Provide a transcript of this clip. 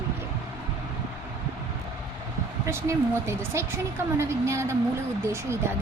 ಪ್ರಶ್ನೆ 35, ಶೈಕ್ಷಣಿಕ ಮನೋವಿಜ್ಞಾನದ ಮೂಲ ಉದ್ದೇಶ ಇದಾಗಿದೆ.